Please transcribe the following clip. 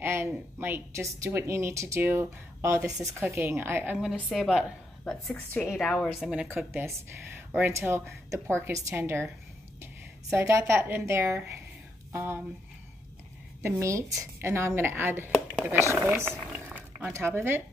And like just do what you need to do while this is cooking. I'm going to say about 6 to 8 hours I'm going to cook this, or until the pork is tender. So I got that in there, the meat, and now I'm going to add the vegetables on top of it.